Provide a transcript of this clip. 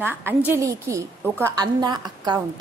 అంజలికి ఒక అన్న అక్క ఉంటారు.